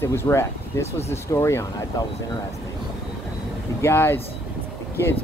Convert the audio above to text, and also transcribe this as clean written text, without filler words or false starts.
It was wrecked. This was the story on it I thought was interesting. The kids.